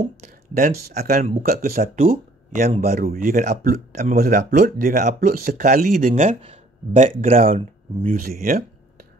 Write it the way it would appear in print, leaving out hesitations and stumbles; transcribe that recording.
Dan akan buka ke satu yang baru. Dia akan upload, ambil masa dah upload, dia akan upload sekali dengan background music ya.